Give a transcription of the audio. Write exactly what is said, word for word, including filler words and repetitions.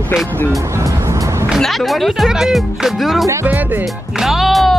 Fake dude. Not the one you sent me? The Doodle Bandit. No.